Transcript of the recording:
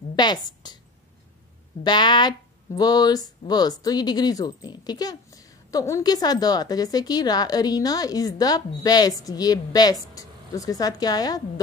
Best, bad, worse, worse, तो ये degrees होती हैं, ठीक है। तो उनके साथ द आता है, जैसे कि Arena is the best, ये बेस्ट, तो उसके साथ क्या आया?